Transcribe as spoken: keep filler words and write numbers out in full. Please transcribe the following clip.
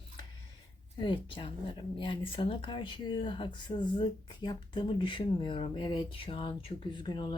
Evet canlarım, yani sana karşı haksızlık yaptığımı düşünmüyorum. Evet, şu an çok üzgün olabilirim.